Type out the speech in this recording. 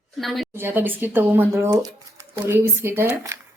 ನಮ್ಮ Sujata biscuit ತಗೊಂಬಂದಳು, Oreo biscuit.